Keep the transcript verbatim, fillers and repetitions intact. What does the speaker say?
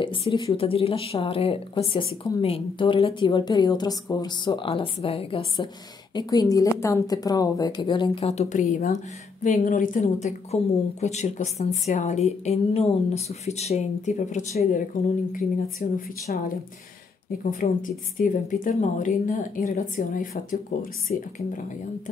Si rifiuta di rilasciare qualsiasi commento relativo al periodo trascorso a Las Vegas e quindi le tante prove che vi ho elencato prima vengono ritenute comunque circostanziali e non sufficienti per procedere con un'incriminazione ufficiale nei confronti di Steven Peter Morin in relazione ai fatti occorsi a Kim Bryant.